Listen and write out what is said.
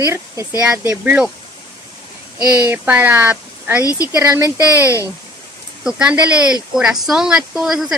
Que sea de block. Para ahí sí que realmente tocándole el corazón a todos esos.